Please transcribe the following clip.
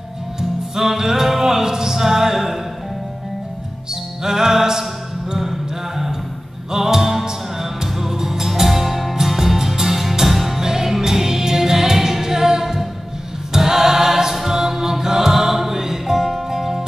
The thunder was desire, so Alaska burned down a long time ago. Make me an angel, flies from Montgomery.